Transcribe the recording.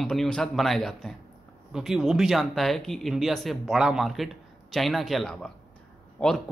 कंपनियों के साथ बनाए जाते हैं, क्योंकि वो भी जानता है कि इंडिया से बड़ा मार्केट चाइना के अलावा और।